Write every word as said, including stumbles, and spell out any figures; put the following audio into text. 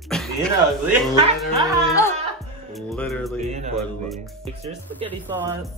Being ugly. Literally, literally for looks. Mix your spaghetti sauce.